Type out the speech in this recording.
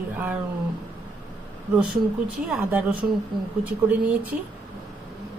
আর রসুন কুচি, আদা রসুন কুচি করে নিয়েছি।